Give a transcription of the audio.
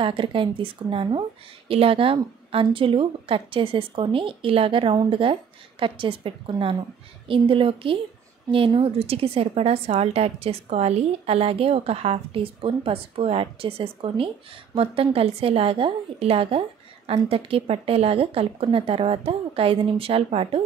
కాకరకాయని తీసుకున్నాను. ఇలాగా అంచులు కట్ చేసేసుకొని ఇలాగ రౌండ్గా కట్ చేసి పెట్టుకున్నాను. ఇందులోకి నేను రుచికి సరిపడా సాల్ట్ యాడ్ చేసుకోవాలి. అలాగే ఒక half tea spoon పసుపు యాడ్ చేసేసుకొని మొత్తం కలిసేలాగా ఇలాగా అంతటికీ పట్టేలాగా కలుపుకున్న తర్వాత ఒక 5 నిమిషాల పాటు.